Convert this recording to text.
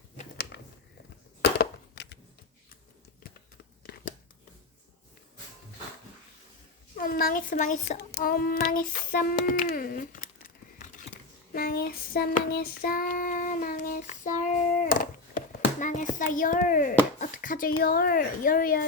망했어, 망했어. 망했어. 망했어, 망했어, 망했어. 망했어, 열. 어떡하죠, 열. 열, 열.